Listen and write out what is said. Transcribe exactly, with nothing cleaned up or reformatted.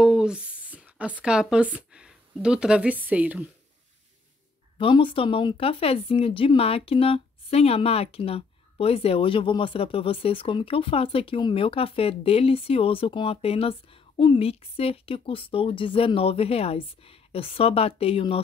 Os, as capas do travesseiro. Vamos tomar um cafezinho de máquina sem a máquina? Pois é, hoje eu vou mostrar pra vocês como que eu faço aqui o meu café delicioso com apenas o mixer que custou dezenove reais. É só bater o nosso